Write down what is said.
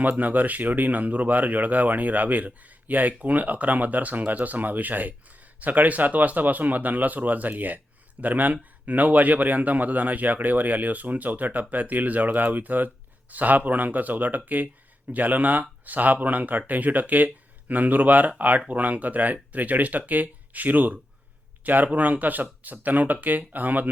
अहमदनगर, शिर्डी, नंदुरबार, जळगाव आणि रावेर या एकूण 11 मतदारसंघाचा समावेश आहे. सकाळी 7 वाजतापासून मतदानाला सुरुवात झाली आहे. दरम्यान 9 वाजेपर्यंत मतदानाची आकडेवारी आली असून चौथ्या टप्प्यातील जळगाव इथं 6.14%, जालना 6.88%, नंदुरबार 8.43%, शिरूर 4.97%, अहमदनगर.